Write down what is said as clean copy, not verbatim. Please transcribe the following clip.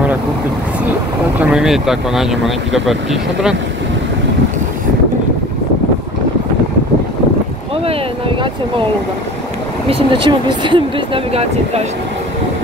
Mora kupiti. Pa ćemo i vidjeti ako nađemo neki dobar kišobran. Ova je navigacija malo luda. Mislim da ćemo bez navigacije tražiti.